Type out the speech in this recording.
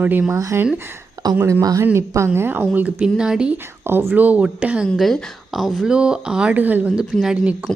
அவங்களுடைய மகன் நிற்பாங்க. அவங்களுக்கு பின்னாடி அவ்வளோ ஒட்டகங்கள், அவ்வளோ ஆடுகள் வந்து பின்னாடி நிற்கும்.